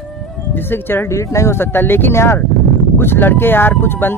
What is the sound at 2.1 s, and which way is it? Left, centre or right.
Speech, left.